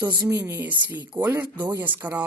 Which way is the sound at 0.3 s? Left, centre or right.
Right.